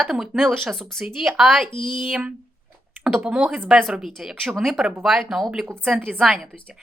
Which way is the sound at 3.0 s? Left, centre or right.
Right.